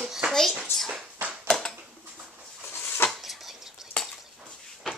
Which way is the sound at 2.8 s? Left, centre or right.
Left.